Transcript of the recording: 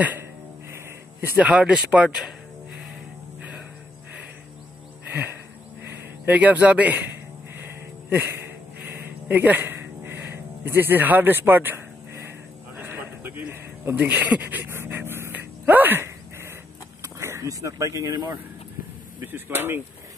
It's the hardest part. Here comes Abby. Here comes. Is this the hardest part? Hardest part of the game. Of the game. Ah! This is not biking anymore. This is climbing.